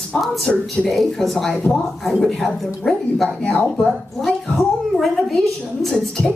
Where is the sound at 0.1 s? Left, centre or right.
Centre.